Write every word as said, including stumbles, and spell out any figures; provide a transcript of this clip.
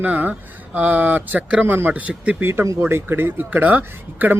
ఆ, చక్రం అన్నమాట, శక్తి పీఠం కూడా ఇక్కడ ఇక్కడ ఇక్కడ.